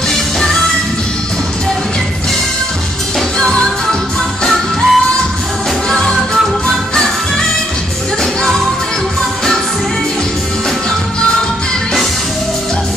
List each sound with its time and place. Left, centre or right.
3.3 s music: centre
4.5 s music: centre
8.2 s music: centre